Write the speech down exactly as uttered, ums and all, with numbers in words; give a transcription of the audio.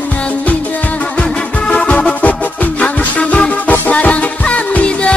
사랑합니다. 당신을 사랑합니다.